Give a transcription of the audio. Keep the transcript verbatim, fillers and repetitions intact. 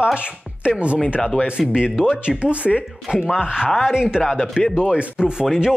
Baixo, temos uma entrada U S B do tipo C, uma rara entrada P dois para o fone de